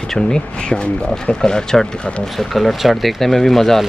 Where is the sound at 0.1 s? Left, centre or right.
Centre.